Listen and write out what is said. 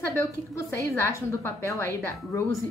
Saber o que vocês acham do papel aí da Rose.